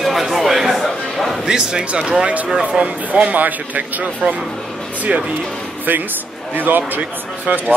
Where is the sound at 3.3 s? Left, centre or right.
Right.